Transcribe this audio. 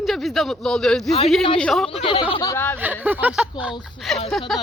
Biz de mutlu oluyoruz. Bizi yemiyor. Bunu gerektirir abi. Aşk olsun arkadaş.